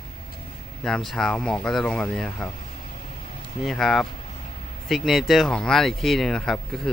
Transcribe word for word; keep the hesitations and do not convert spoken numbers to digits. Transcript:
ยามเช้าหมอกก็จะลงแบบนี้นะครับ นี่ครับ signature ของร้านอีกที่หนึ่งนะครับ ก็คือ